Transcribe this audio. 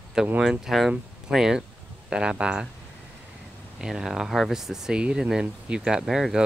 The one-time plant that I buy, and I harvest the seed, and then you've got marigold.